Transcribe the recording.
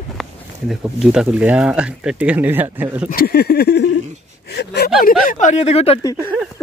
ये देखो जूता खुल गया, यहाँ टट्टी करने भी आते हैं। और ये देखो टट्टी।